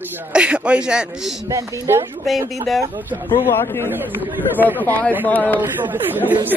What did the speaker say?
Oi, gente. Bem-vindo. Bem-vindo. We're walking about 5 miles to get to the nearest.